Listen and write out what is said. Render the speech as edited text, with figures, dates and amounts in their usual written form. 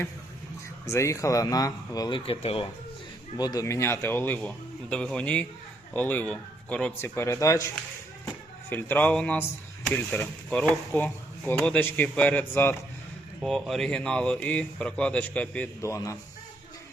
Заїхала на велике ТО. Буду міняти оливу в двигуні, оливу в коробці передач. Фільтра у нас, фільтр в коробку, колодочки перед-зад по оригіналу і прокладочка піддона.